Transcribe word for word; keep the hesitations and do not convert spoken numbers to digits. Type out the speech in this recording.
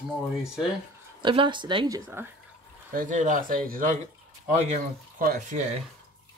More of these soon. They've lasted ages though. They do last ages. I, I give them quite a few.